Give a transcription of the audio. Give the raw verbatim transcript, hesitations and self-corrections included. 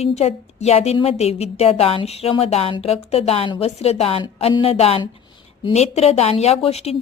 यादींमध्ये विद्यादान, श्रमदान, रक्तदान, वस्त्रदान, अन्नदान, नेत्रदान या गोष्टीं.